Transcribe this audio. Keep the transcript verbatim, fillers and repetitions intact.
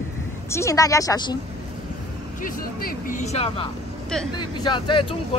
提醒大家小心。就是对比一下嘛。对。对比一下，在中国。